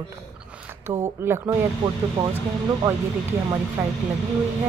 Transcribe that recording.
तो लखनऊ एयरपोर्ट पे पहुंच गए हम लोग और ये देखिए हमारी फ़्लाइट लगी हुई है।